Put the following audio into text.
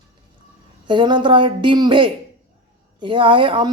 त्याच्यानंतर आहे डिंभे, हे आहे.